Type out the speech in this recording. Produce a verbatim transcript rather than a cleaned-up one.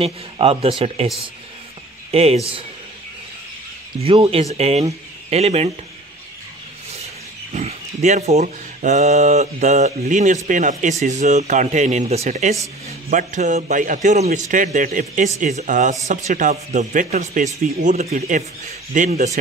Of the set S. As U is an element, therefore uh, the linear span of S is uh, contained in the set S. But uh, by a theorem which states that if S is a subset of the vector space V over the field F, then the set